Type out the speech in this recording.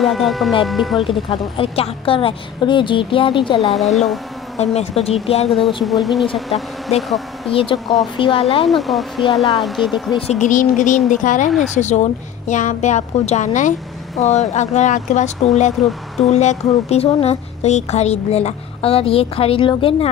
जाके आपको मैप भी खोल के दिखा दूँ। अरे क्या कर रहा है, और ये GTR ही चला रहा है। लो अब मैं इसको GTR को तो कुछ बोल भी नहीं सकता। देखो ये जो कॉफ़ी वाला है ना, कॉफ़ी वाला आगे देखो इसे ग्रीन ग्रीन दिखा रहा है ना, इसे जोन, यहाँ पे आपको जाना है। और अगर आपके पास 2 लाख रुपीज़ हो ना तो ये ख़रीद लेना। अगर ये ख़रीद लोगे ना।